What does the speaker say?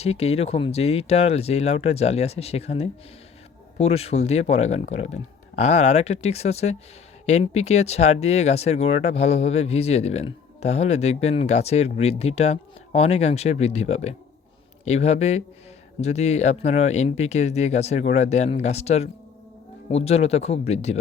ঠিক এইরকম যেই লাউটার জালি আছে সেখানে পুরুষ ফুল দিয়ে পরাগায়ন করাবেন। আর আরেকটা টিপস হচ্ছে এনপিকে সার দিয়ে গাছের গোড়াটা ভালোভাবে ভিজিয়ে দিবেন, তাহলে দেখবেন গাছের বৃদ্ধিটা অনেকাংশে বৃদ্ধি পাবে। এইভাবে যদি আপনারা এনপিকে দিয়ে গাছের গোড়া দেন, গাছটার উজ্জ্বলতা খুব বৃদ্ধি পাবে।